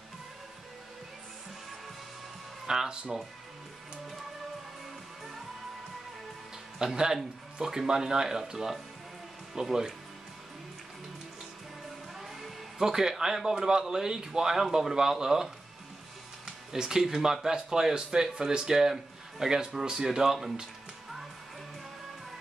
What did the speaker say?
Arsenal. And then fucking Man United after that. Lovely. Fuck it, I ain't bothered about the league. What I am bothered about though is keeping my best players fit for this game against Borussia Dortmund.